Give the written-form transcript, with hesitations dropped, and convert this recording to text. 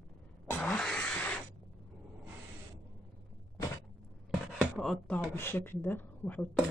هقطعه بالشكل ده واحطه.